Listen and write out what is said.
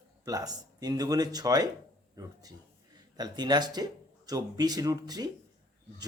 Plus 3 দুগুণে 6 √3, তাহলে 3 আসছে 24 √3।